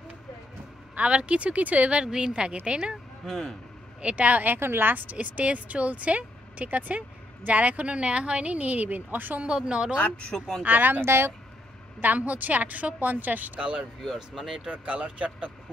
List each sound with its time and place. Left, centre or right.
0.9 s speech: right
3.3 s speech: centre
4.0 s speech: right
4.6 s speech: right
5.1 s speech: right
9.4 s speech: centre
9.9 s speech: left
10.3 s speech: centre
10.6 s a woman's voice: right
11.0 s speech: right
12.0 s a woman's voice: right
13.7 s speech: centre
14.6 s speech: right